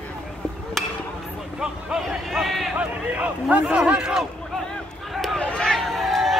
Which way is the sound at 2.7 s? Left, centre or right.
Right.